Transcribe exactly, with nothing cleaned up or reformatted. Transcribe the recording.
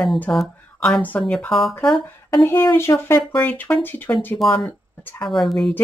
Centre. I'm Sonia Parker and here is your February twenty twenty-one tarot reading.